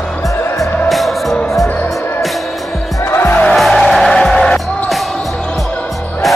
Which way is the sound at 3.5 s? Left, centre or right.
Centre.